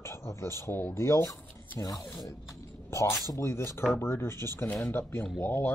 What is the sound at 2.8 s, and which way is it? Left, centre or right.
A man's voice, left.